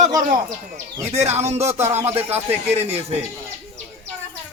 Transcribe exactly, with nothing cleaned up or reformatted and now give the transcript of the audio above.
কর্ম। ঈদের আনন্দ তারা আমাদের কাছ থেকে কেড়ে নিয়েছে।